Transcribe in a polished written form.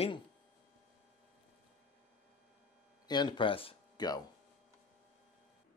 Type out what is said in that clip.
And press go.